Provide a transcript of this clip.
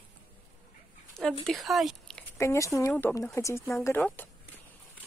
Отдыхай. Конечно, неудобно ходить на огород.